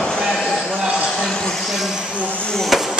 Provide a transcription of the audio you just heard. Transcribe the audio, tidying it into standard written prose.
Fastest lap of 10.744.